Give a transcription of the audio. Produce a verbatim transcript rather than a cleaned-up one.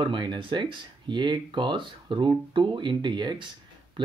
Minus x a cos root two into x.